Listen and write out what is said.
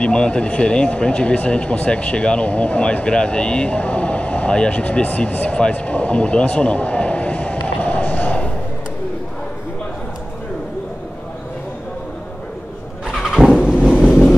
De manta diferente, pra gente ver se a gente consegue chegar no ronco mais grave aí. Aí a gente decide se faz a mudança ou não.